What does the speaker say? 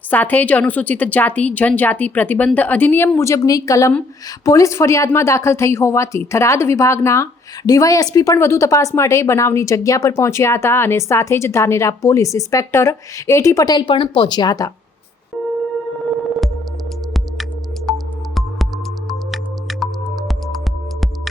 સાથે જ અનુસૂચિત જાતિ જનજાતિ પ્રતિબંધ અધિનિયમ મુજબની કલમ પોલીસ ફરિયાદમાં દાખલ થઈ હોવાથી થરાદ વિભાગના ડીવાયએસપી પણ વધુ તપાસ માટે બનાવની જગ્યા પર પહોંચ્યા હતા અને સાથે જ Dhanera police inspector at Patel પણ પહોંચ્યા હતા.